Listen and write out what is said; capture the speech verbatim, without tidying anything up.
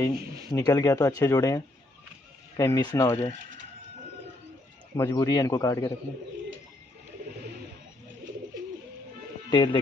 निकल गया तो अच्छे जोड़े हैं, कहीं मिस ना हो जाए, मजबूरी है इनको काट के रखना। टेल।